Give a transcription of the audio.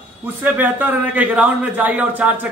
उससे बेहतर है ना कि ग्राउंड में जाइए और चार।